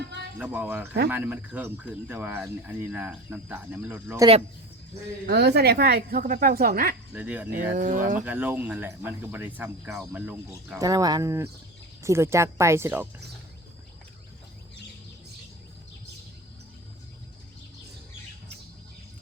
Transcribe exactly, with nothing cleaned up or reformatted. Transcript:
แล้วบอกว่าไขมันนี่มันเพิ่มขึ้น แต่ว่าอันนี้นะน้ำตาลเนี่ยมันลดลง แสดง เออแสดงว่าเขาก็ไปเป้าสองนะ แล้วเดือนนี้คือว่ามันก็ลงนั่นแหละ มันก็บ่ได้ซ้ำเก่ามันลงกว่าเก่า แต่ละว่าอันขี่รถจักรไปสิดอก